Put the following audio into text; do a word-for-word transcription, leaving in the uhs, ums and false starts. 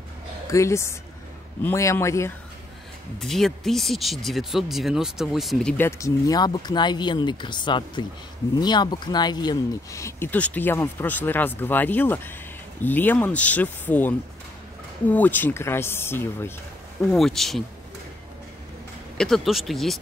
Келлис Мемори две тысячи девятьсот девяносто восемь. Ребятки, необыкновенной красоты. Необыкновенный. И то, что я вам в прошлый раз говорила, лемон шифон. Очень красивый. Очень. Это то, что есть.